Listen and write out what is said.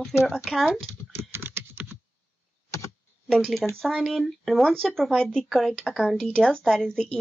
Of your account. Then click on sign in, and once you provide the correct account details, that is the